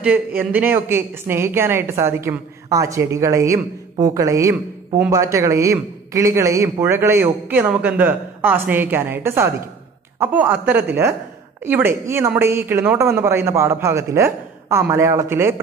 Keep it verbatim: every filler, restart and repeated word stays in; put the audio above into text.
മറ്റ് എന്തിനെയൊക്കെ സ്നേഹിക്കാനായിട്ട് സാധിക്കും? ആ ചെടികളെയും പൂക്കളെയും പൂമ്പാറ്റകളെയും കിളികളെയും പുഴകളെയും ഒക്കെ നമുക്കെന്ത് ആ സ്നേഹിക്കാനായിട്ട് സാധിക്കും. അപ്പോൾ അത്തരത്തിൽ ഇവിടെ ഈ നമ്മുടെ ഈ കിളിനോട്ടം എന്ന് പറയുന്ന പാഠഭാഗത്തിൽ ആ മലയാളത്തിലെ.